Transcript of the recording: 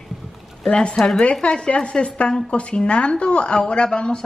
Las arvejas ya se están cocinando. Ahora vamos